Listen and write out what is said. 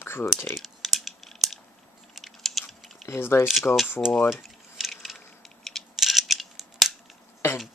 Kurotape. His legs go forward and